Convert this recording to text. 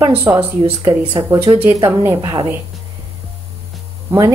પણ sauce use કરી શકો છો જે તમને ભાવે. મને.